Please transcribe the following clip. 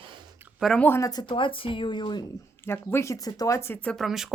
Перемога над ситуацією, як вихід з ситуації, це проміжковий.